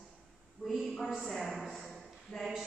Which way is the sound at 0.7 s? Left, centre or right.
Centre.